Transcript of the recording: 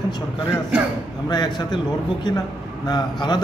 সরকারে আছে, আমরা একসাথে লড়বো কি না, না আলাদা।